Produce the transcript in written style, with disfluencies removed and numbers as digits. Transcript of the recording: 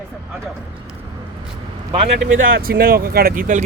Bonnet మీద చిన్నగా ఒక కాడ గీతలు.